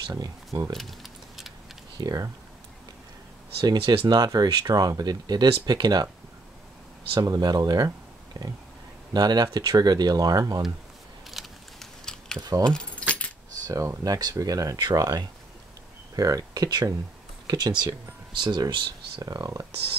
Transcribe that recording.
Let me move it here. So you can see it's not very strong, but it is picking up some of the metal there. Okay, not enough to trigger the alarm on the phone. So next we're gonna try a pair of kitchen scissors. So let's